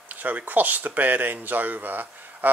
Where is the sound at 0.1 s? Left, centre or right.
Right.